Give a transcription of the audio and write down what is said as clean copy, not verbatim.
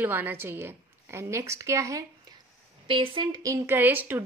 दिलवाना चाहिए। And next क्या है, patient encourage to.